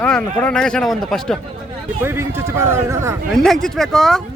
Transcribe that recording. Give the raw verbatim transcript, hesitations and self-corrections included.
ಹಾಂ, ಕೊಡೋಣ ನಾಗೇಶಣ್ಣ ಒಂದು ಫಸ್ಟು. ಹಿಂಗೆ ಚುಚ್ಚಬಾರ್ದು. ಇನ್ನು ಹೆಂಗೆ ಚುಚ್ಚಬೇಕು?